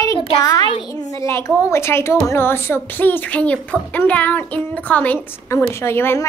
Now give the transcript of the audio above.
A guy in the Lego, which I don't know, so please can you put them down in the comments. I'm going to show you him.